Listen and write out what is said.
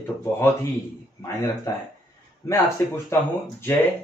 तो बहुत ही मायने रखता है। मैं आपसे पूछता हूँ, जय।